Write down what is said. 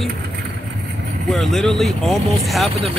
Where literally almost half of the